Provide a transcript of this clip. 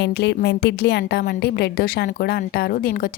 మెంతి ఇడ్లీ అంటామండి, బ్రెడ్ దోశ అని కూడా అంటారు. దీనికి.